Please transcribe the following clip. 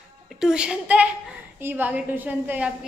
Tuition ते, ये आगे ट्यूशन ते आपकी।